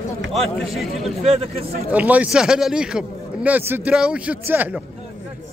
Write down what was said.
الله يسهل عليكم، الناس الدراوش تسهلوا.